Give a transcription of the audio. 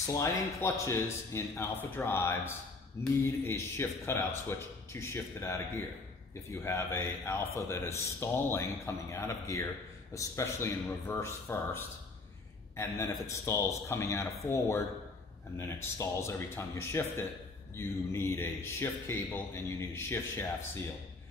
Sliding clutches in Alpha drives need a shift cutout switch to shift it out of gear. If you have a Alpha that is stalling coming out of gear, especially in reverse first, and then if it stalls coming out of forward, and then it stalls every time you shift it, you need a shift cable and you need a shift shaft seal.